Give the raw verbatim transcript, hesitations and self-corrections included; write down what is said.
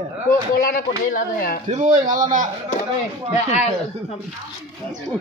Ko ko lana ko thei la ya. Thibu ngala na.